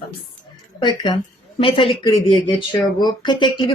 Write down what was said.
Bakın metalik gri diye geçiyor bu. Petekli bir